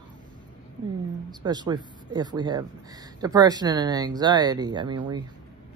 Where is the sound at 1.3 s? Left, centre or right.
Centre.